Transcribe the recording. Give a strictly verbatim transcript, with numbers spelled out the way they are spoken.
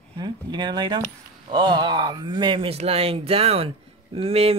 Hmm? You gonna lay down? Oh, Mim is lying down. Mim.